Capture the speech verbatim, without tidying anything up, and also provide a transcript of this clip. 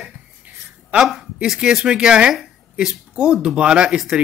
अब इस केस में क्या है, इसको दोबारा इस तरीके।